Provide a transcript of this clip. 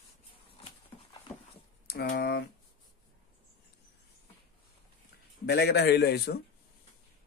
বেলেগ এটা হেৰি লৈ আহিছোঁ।